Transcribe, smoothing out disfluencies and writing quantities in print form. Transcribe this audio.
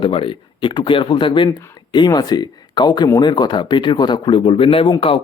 পারে। একটু কেয়ারফুল থাকবেন। এই মাসে কাউকে মনের কথা, পেটের কথা খুলে বলবেন না এবং।